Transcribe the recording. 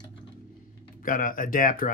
Got an adapter.